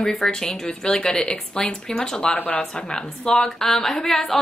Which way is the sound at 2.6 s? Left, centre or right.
Centre.